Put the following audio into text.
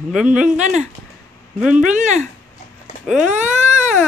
Brum brum ka na. Brum brum na. Brum!